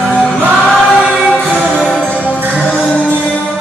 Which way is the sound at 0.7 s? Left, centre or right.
Centre.